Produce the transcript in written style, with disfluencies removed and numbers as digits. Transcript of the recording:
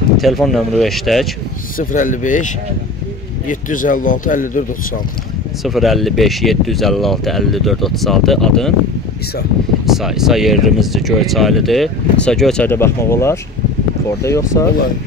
Telefon nömrə eşidək. 055 756 54 36. 055 756 54 36. Adın? İsa. İsa. İsa yerimizdir, Göyçaylıdır. İsa, Göyçayda baxmaq olar. Orada yoxsa? Olar.